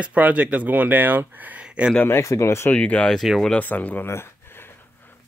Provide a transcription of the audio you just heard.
Project that's going down, and I'm actually going to show you guys here what else I'm going to.